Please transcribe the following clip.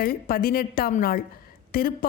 18ஆம் நாள்.